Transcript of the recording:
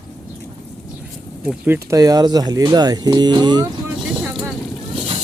उपीट तयार झालेलं आहे.